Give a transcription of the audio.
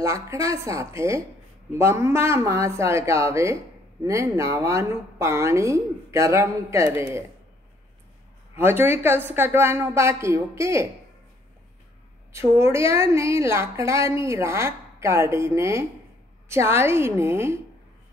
લાકડા સાથે બંબામાં સળગાવે ને નાવાનું પાણી ગરમ કરે. હજુ કસ કાઢવાનો બાકી, ઓકે. છોડ્યાને લાકડાની રાખ કાઢીને ચાળીને.